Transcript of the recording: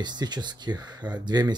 Две.